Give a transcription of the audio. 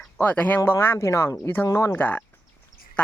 อ้อยก็แฮงบ่งามพี่น้อง อยู่เทิงโนนก็